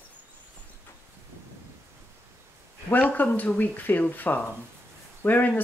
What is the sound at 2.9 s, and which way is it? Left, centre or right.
Speech, left.